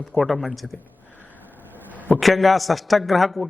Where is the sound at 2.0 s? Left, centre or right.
Left.